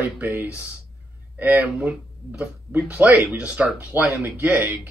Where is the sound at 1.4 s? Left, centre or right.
Right.